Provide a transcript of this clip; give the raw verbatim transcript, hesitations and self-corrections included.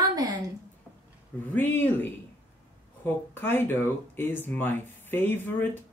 Ramen. Really? Hokkaido is my favorite.